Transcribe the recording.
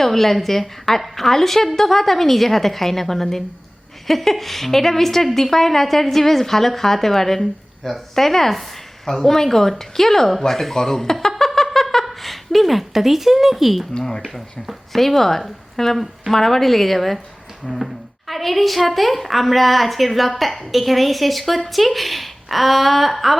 লোভ লাগছে। আর আলু সেদ্ধ ভাত আমি নিজের হাতে খাই না কোনোদিন। এটা মিস্টার দীপায়ন আচার্য বেশ ভালো খাওয়াতে পারেন, তাই না? ও মাই গড, কি হলো? হোয়াট গরম। ডিম একটা দিয়েছিস নাকি? না, একটা আছে। সেই বল, তাহলে মারামারি লেগে যাবে। আর এরই সাথে আমরা আজকের ব্লগটা এখানেই শেষ করছি। আবার।